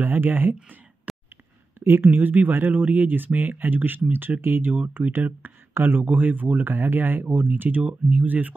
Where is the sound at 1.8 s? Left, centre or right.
Right.